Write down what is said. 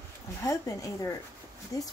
I'm hoping either this